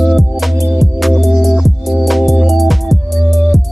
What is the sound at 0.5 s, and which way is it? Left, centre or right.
Music, right.